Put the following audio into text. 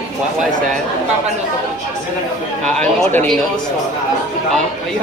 What is that? Papaluto ko siya. I'm ordering. Also. Ah?